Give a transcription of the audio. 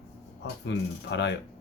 화분 발아.